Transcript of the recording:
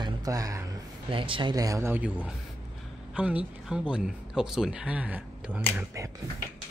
น้ำกลาง และใช่แล้วเราอยู่ ห้องนี้ห้องบน 605ดูห้องน้ำแป๊บ